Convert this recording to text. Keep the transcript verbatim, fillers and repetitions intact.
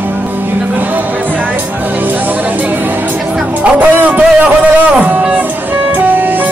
Ang Baliw Boy, ako na lang!